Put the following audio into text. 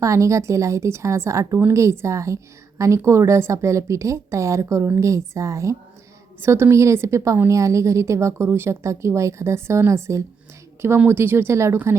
पाणी घातलेलं आहे, ते छान असं आटवून घ्यायचं आहे आणि कोरडं असं आपल्याला पीठ हे तयार करून घ्यायचं आहे. सो तुम्ही ही रेसिपी पाहुणे आले घरी तेव्हा करू शकता किंवा एखादा सण असेल किंवा मोतीचूरचे लाडू खाण्याची.